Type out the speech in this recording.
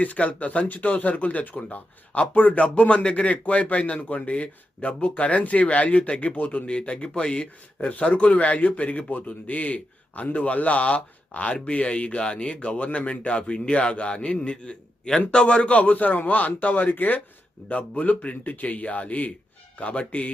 తీసుకెళ్తా, సంచితో సరుకులు తెచ్చుకుంటాం. అప్పుడు డబ్బు మన దగ్గర ఎక్కువైపోయింది అనుకోండి, డబ్బు కరెన్సీ వాల్యూ తగ్గిపోతుంది, తగ్గిపోయి సరుకుల వాల్యూ పెరిగిపోతుంది. అందువల్ల ఆర్బీఐ కానీ గవర్నమెంట్ ఆఫ్ ఇండియా కానీ ఎంతవరకు అవసరమో అంతవరకే డబ్బులు ప్రింట్ చెయ్యాలి. కాబట్టి.